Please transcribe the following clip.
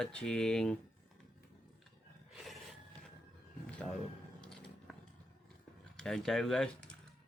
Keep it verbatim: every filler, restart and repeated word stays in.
Watching. Tayo. Kain tayo, guys.